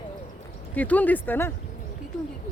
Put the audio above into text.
तिथून दिसतं ना? तिथून.